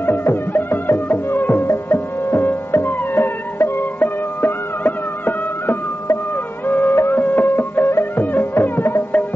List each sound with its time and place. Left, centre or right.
0.0 s music: left